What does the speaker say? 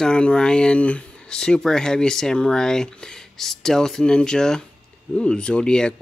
Ryan, Super Heavy Samurai, Stealth Ninja, ooh, Zodiac.